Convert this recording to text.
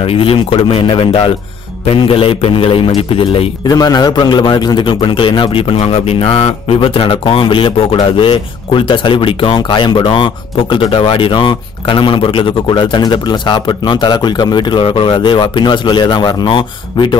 இதிலும் கொடுமை என்னவென்றால் பெண்களை பெண்களை மதிப்பதில்லை. இது மாதிரி நகர்ப்புறங்களில் மாதத்தில் சந்திக்கும் பெண்கள் என்ன அப்படி பண்ணுவாங்க அப்படின்னா, விபத்து நடக்கும், வெளியில போகக்கூடாது, குளித்தா சளி பிடிக்கும், காயம்படும், பூக்கள் தொட்டா வாடிடும், கனமான பொருட்களை தூக்கக்கூடாது, தண்ணி தப்பில் சாப்பிடணும், தலை குளிக்காம வீட்டுக்குள்ள வரக்கூடாது, பின்வாசல் வழியாக தான் வரணும், வீட்டு.